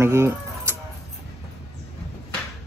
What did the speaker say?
Iki.